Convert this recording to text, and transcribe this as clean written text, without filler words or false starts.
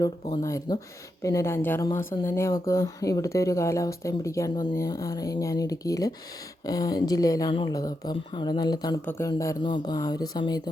പോന്നായിരുന്നു. പിന്നെ ഒരു 5-6 മാസം തന്നെ അവൾക്ക് ഇവിടുത്തെ ഒരു കാലാവസ്ഥയും പിടിക്കാണ്ട് വന്ന് ഞാൻ ഇടുക്കിയിൽ ജില്ലയിലാണുള്ളത്. അപ്പം അവിടെ നല്ല തണുപ്പൊക്കെ ഉണ്ടായിരുന്നു. അപ്പോൾ ആ ഒരു സമയത്ത്.